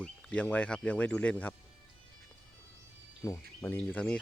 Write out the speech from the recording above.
เลี้ยงไว้ครับเลี้ยงไว้ดูเล่นครับ นู่นมานินอยู่ทางนี้